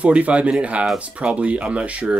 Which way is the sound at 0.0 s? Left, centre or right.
Right.